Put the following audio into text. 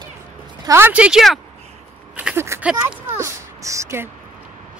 Tamam, çekiyorum. Kaçma. Sus, gel.